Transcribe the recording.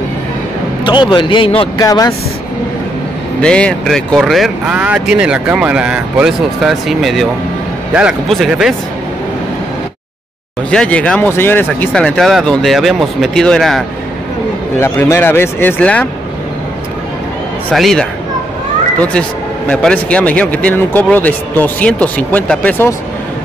Todo el día y no acabas de recorrer. Ah, tiene la cámara, por eso está así medio. Ya la compuse, jefes. Pues ya llegamos, señores. Aquí está la entrada donde habíamos metido, era la primera vez, es la salida. Entonces, me parece que ya me dijeron que tienen un cobro de 250 pesos.